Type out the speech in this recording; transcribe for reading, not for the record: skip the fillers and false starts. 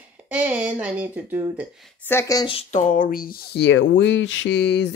And I need to do the second story here, which is